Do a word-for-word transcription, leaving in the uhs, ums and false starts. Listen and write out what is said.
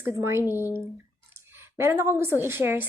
Good morning. Meron akong gustong i-share.